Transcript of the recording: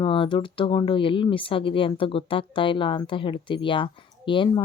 ದುಡ್ಡು ತೊಗೊಂಡು ಎಲ್ಲಿ ಮಿಸ್ ಆಗಿದೆ ಅಂತ ಗೊತ್ತಾಗ್ತಾ ಇಲ್ಲ ಅಂತ ಹೇಳ್ತಿದ್ಯಾ, ಏನು?